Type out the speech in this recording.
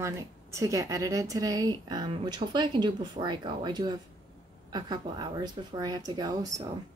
One to get edited today, which hopefully I can do before I go. I do have a couple hours before I have to go, so.